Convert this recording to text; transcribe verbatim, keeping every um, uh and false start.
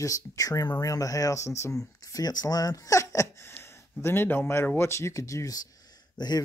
Just trim around the house and some fence line. Then it don't matter what you could use the heavy.